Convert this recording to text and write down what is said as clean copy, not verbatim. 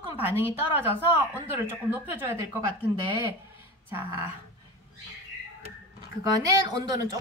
조금 반응이 떨어져서 온도를 조금 높여줘야 될 것 같은데, 자, 그거는 온도는 조금.